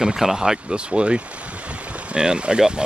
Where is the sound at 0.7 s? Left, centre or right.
Right.